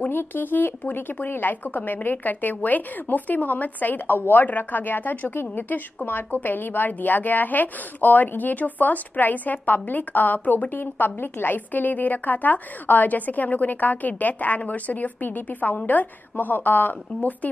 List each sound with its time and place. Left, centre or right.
0.1 s a woman's voice: left